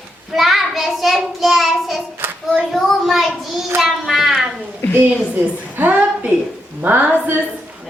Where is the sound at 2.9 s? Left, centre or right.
Centre.